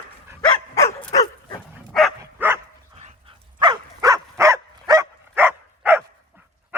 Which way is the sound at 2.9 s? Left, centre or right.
Right.